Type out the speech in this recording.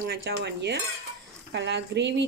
Setengah cawan ya. Kalau gravy.